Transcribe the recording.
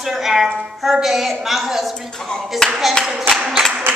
Her dad, my husband, is the pastor of Tabernacle.